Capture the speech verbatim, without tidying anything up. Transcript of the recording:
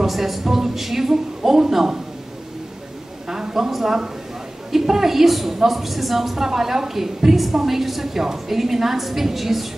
Processo produtivo ou não. Tá? Vamos lá. E para isso, nós precisamos trabalhar o quê? Principalmente isso aqui, ó, eliminar desperdício.